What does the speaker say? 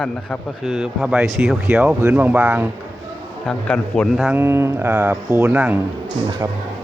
นะครับก็คือผ้าใบสีเขียวๆผืนบางๆ ทั้งกันฝนทั้ง ปูนั่งนะครับ